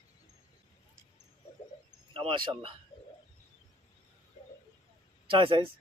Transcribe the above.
माशाल्लाह, चाय साइज।